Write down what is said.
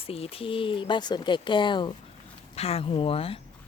สีที่บ้านสวนไก่แก้ว ผ่าหัว